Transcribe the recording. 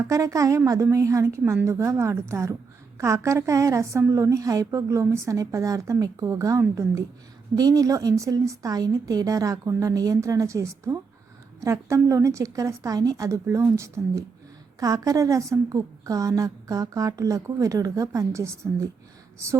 కాకరకాయ మధుమేహానికి మందుగా వాడుతారు. కాకరకాయ రసంలోని హైపోగ్లోమిస్ అనే పదార్థం ఎక్కువగా ఉంటుంది. దీనిలో ఇన్సులిన్ స్థాయిని తేడా రాకుండా నియంత్రణ చేస్తూ రక్తంలోని చక్కెర స్థాయిని అదుపులో ఉంచుతుంది. కాకర రసం కుక్క, నక్క కాటులకు విరుగుడుగా పనిచేస్తుంది.